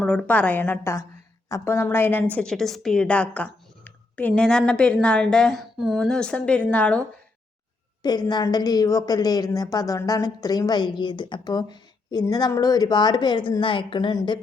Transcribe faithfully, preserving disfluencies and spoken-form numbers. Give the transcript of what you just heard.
നമ്മളോട് പറയണം കേട്ടോ. അപ്പോൾ നമ്മൾ അതിനനുസരിച്ചിട്ട് സ്പീഡാക്കാം. പിന്നെയെന്ന് പറഞ്ഞാൽ പെരുന്നാളിന്റെ മൂന്ന് ദിവസം പെരുന്നാളും പെരുന്നാളിന്റെ ലീവൊക്കെ അല്ലായിരുന്നു. അപ്പോൾ അതുകൊണ്ടാണ് ഇത്രയും വൈകിയത്. അപ്പോൾ ഇന്ന് നമ്മൾ ഒരുപാട് പേര് നിന്ന് അയക്കണുണ്ട്.